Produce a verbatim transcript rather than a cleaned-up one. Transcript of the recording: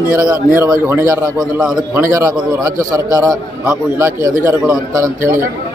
ನೇರ ನೇರವಾಗಿ ಹೊಣೆಗಾರರಾಗೋದಿಲ್ಲ. ಅದಕ್ಕೆ ಹೊಣೆಗಾರರಾಗೋದು ರಾಜ್ಯ ಸರ್ಕಾರ ಹಾಗೂ ಇಲಾಖೆ ಅಧಿಕಾರಿಗಳು ಆಗ್ತಾರೆ ಅಂತ ಹೇಳಿ.